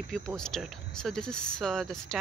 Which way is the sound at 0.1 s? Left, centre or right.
Centre.